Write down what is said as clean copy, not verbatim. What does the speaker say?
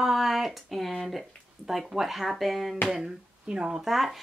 And like what happened and you know, all of that.